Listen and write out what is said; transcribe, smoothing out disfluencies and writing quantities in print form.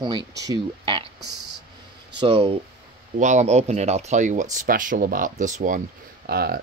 6.2X. So while I'm opening it, I'll tell you what's special about this one.